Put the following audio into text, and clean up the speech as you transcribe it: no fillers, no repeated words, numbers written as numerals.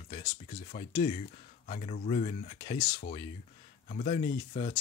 This, because if I do, I'm going to ruin a case for you. And with only 30